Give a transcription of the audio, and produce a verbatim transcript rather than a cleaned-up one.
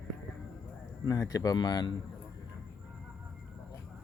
น่าจะประมาณ